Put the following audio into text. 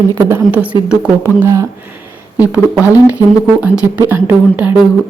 ఇక దాంతో సిద్ధు కోపంగా ఇప్పుడు వాళ్ళింటికి ఎందుకు అని చెప్పి అంటూ ఉంటాడు.